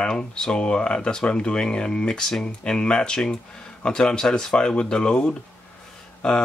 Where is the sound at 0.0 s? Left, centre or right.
Left.